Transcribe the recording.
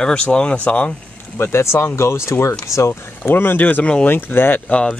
Ever slowing a song, but that song goes to work. So what I'm going to do is I'm going to link that